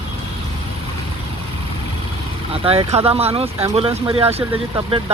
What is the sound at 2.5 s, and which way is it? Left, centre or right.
Speech, centre.